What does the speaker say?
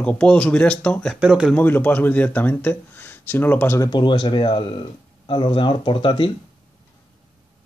Puedo subir esto, espero que el móvil lo pueda subir directamente, si no lo pasaré por USB al ordenador portátil.